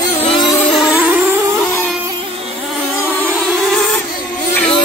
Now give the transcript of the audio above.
(no speech)